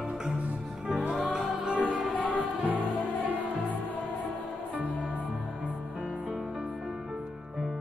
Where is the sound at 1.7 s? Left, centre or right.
Right.